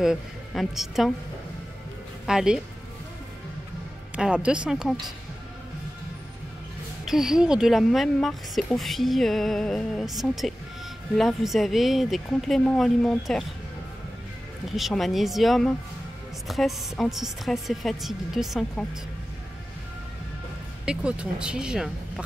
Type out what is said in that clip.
Un petit thym. Allez. Alors 2,50. Toujours de la même marque, c'est Ofi Santé. Là, vous avez des compléments alimentaires riches en magnésium, stress, anti-stress et fatigue, 2,50. Des cotons-tiges. Par